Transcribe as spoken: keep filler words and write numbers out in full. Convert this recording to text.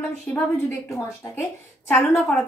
সেভাবে যদি একটু মাসটাকে চালনা করা।